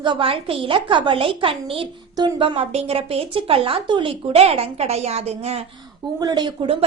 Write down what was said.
உங்க வாழ்க்கையில கவலை, கண்ணீர், துன்பம் அப்படிங்கிற பேச்சுக்கெல்லாம் துளி கூட இடம் கிடையாதுங்க. உங்களுடைய குடும்ப